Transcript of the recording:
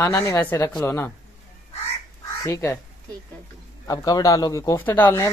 खाना नहीं वैसे रख लो ना, ठीक है? ठीक है जी। अब कब डालोगे? कोफ्ते डालने हैं?